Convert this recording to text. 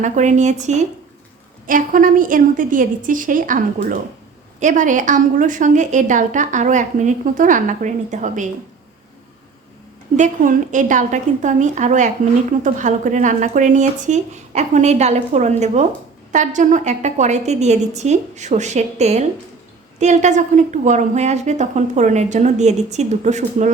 করে নিয়েছি। এখন আমি এর মধ্যে দিয়ে দিচ্ছি সেই আমগুলো। এবারে আমগুলোর সঙ্গে এই ডালটা আরও 1 মিনিট মতো রান্না করে নিতে হবে। দেখুন, এই ডালটা কিন্তু আমি আরও 1 মিনিট মতো ভালো করে রান্না করে নিয়েছি। এখন এই ডালে ফোড়ন দেব। তার জন্য একটা কড়াইতে দিয়ে দিচ্ছি সর্ষের তেল। তেলটা যখন একটু গরম হয়ে আসবে তখন ফোড়নের জন্য দিয়ে দিচ্ছি দুটো শুকনো।